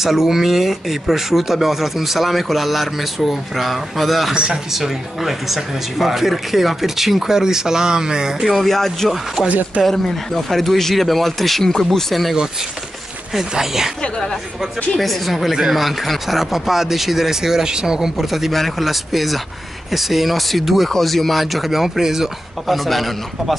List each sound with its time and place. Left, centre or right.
0.0 s speech: centre
4.3 s speech: centre
4.7 s speech: centre
8.4 s speech: centre
8.6 s speech: centre
9.1 s speech: centre
9.8 s speech: centre
13.3 s speech: centre
15.0 s speech: centre
15.5 s speech: centre
22.7 s speech: centre